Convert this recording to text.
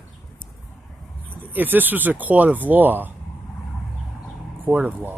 If this was a court of law,